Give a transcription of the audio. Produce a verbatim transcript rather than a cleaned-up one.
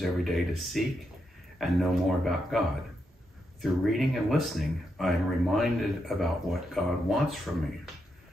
Every day to seek and know more about God. Through reading and listening, I am reminded about what God wants from me.